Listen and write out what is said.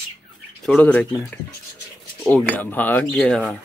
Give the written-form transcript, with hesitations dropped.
छोड़ो जरा एक मिनट, हो गया, भाग गया।